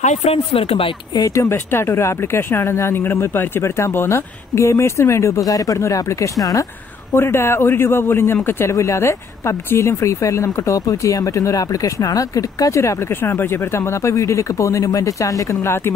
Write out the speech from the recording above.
Hi friends, welcome back. ഏറ്റവും ബെസ്റ്റായിട്ട് ഒരു ആപ്ലിക്കേഷനാണ് ഞാൻ നിങ്ങളുടെ മുമ്പിൽ പരിചയപ്പെടുത്താൻ പോകുന്നത്. ഗെയിമേഴ്സിന് വേണ്ടി ഉപകാരപ്പെടുന്ന ഒരു ആപ്ലിക്കേഷനാണ്. ഒരു രൂപ പോലും നമുക്ക് ചെലവില്ലാതെ പബ്ജിയിലും ഫ്രീ ഫയറിലും നമുക്ക് ടോപ്പ് ചെയ്യാൻ പറ്റുന്ന ഒരു ആപ്ലിക്കേഷനാണ്. കിടക്കാച്ച ഒരു ആപ്ലിക്കേഷനാണ് പരിചയപ്പെടുത്താൻ പോകുന്നത്. അപ്പോൾ വീഡിയോയിലേക്ക് പോകുന്നതിന് മുമ്പ് എന്റെ ചാനലിലേക്ക് നിങ്ങൾ ആദ്യം